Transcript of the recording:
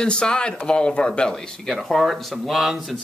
Inside of all of our bellies. You got a heart and some lungs and